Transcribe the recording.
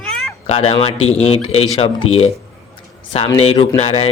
কাদামাটি, ইট এইসব দিয়ে। সামনেই রূপনারায়ণ।